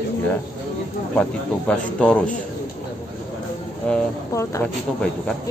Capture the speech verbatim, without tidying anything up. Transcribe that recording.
Ya, Bupati Toba Sitorus. Eh, Bupati Toba itu kan?